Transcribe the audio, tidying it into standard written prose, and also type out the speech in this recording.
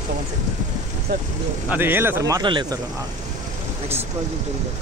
అదే ఏం లేదు సార్, మాట్లాడలేదు sir. Next project.